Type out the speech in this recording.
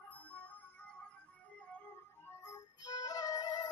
(no speech)